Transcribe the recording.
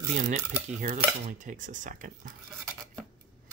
Being nitpicky here, this only takes a second.